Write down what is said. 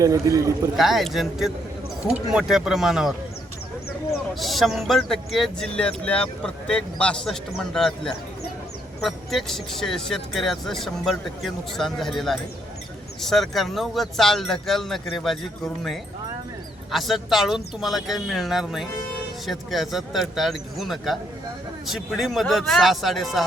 यांनी दिलेली प्रतिक्रिया. काय जनतेत खूप मोठ्या प्रमाणावर 100% जिल्ह्यातल्या प्रत्येक 62 मंडळातल्या प्रत्येक शेतकऱ्याचं 100% नुकसान झालेलं आहे. सरकारनं उगाच चाल ढकल नखरेबाजी करू नये, असं टाळून तुम्हाला काही मिळणार नाही. शेतकऱ्याचा तळताड घेऊ नका. चिपडी मदत 6-6.5.